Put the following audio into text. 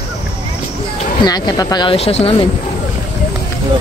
Não, que é pra pagar o estacionamento.